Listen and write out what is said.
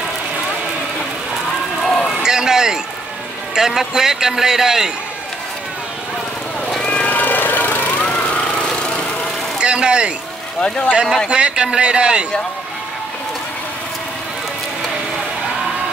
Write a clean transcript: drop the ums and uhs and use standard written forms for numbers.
Kem đây, kem móc quế, kem ly đây. Kem đây, kem móc quế, kem ly đây.